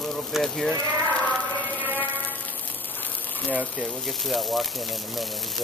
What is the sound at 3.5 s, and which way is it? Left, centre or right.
Speech, centre.